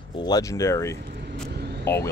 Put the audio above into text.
Legendary all-wheel.